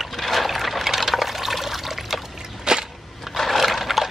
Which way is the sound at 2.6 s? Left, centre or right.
Right.